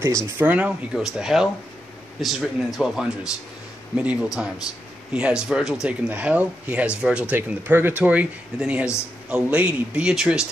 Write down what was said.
Dante's Inferno. He goes to hell. This is written in the 1200s, medieval times. He has Virgil take him to hell. He has Virgil take him to purgatory. And then he has a lady, Beatrice,